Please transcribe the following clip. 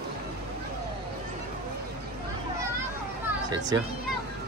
Chạy trước.